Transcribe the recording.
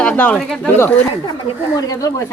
ఇదిగో.